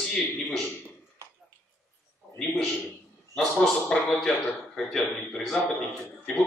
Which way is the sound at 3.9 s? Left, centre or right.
Centre.